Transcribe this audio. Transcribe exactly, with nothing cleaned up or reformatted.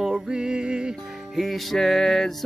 He sheds.